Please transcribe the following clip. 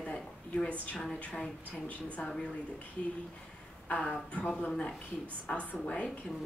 That US-China trade tensions are really the key problem that keeps us awake. And